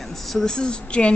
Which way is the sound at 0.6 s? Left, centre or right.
Left.